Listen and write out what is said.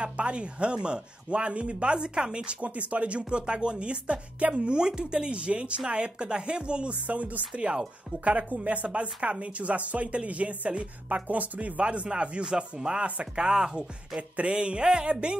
Appare-Ranman, um anime basicamente conta a história de um protagonista que é muito inteligente na época da Revolução Industrial. O cara começa basicamente a usar sua inteligência ali para construir vários navios a fumaça, carro, trem, é bem